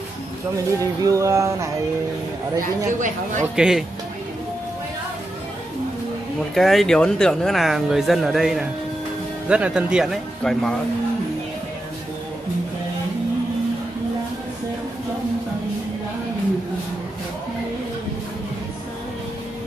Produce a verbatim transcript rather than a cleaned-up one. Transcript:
Cho mình đi review này ở đây chứ nhá. Ok. Một cái điều ấn tượng nữa là người dân ở đây là rất là thân thiện đấy, cởi mở.